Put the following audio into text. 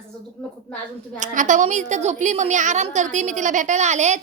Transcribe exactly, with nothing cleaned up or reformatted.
असं दुखणं खुटणं अजून तुम्ही आता मम्मी इथं झोपली, मम्मी आराम करते, मी तिला भेटायला आले.